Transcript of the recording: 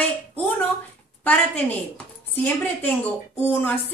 Uno para tener. Siempre tengo uno así.